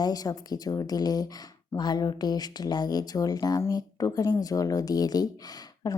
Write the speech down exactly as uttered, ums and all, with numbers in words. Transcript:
সব কিছু দিলে ভালো টেস্ট লাগে। ঝোলটা আমি একটুখানি ঝোলও দিয়ে দিই, কারণ।